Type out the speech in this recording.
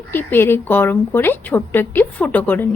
একটি পেরেক গরম করে ছোট্ট একটি ফুটো করে।